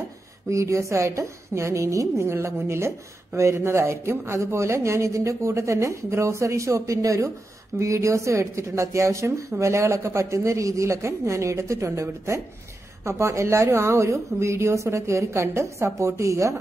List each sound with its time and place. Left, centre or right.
0.5 s speech: right